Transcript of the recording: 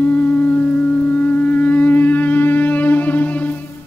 (no speech)